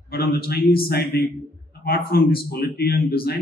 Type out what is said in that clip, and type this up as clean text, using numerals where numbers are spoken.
But on the Chinese side, they, apart from this Quality design,